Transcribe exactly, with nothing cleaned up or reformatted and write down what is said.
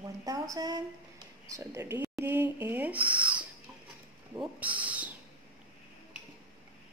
one thousand. So the reading is, oops.